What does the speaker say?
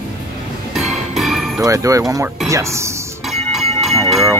Do it, do it, one more. Yes. Oh, we're